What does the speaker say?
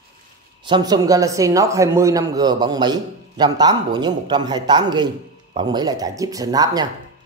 Samsung Galaxy Note 20 5G bản Mỹ, RAM 8 bộ nhớ 128 GB, bản Mỹ là chạy chip Snap nha.